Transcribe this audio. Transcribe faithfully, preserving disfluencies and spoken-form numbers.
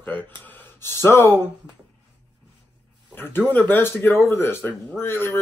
Okay, so they're doing their best to get over this. They really, really.